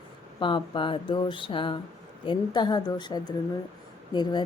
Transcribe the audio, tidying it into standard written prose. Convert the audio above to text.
ಪಾಪ ದೋಷ, ಎಂತಹ ದೋಷ ಇದ್ರೂ.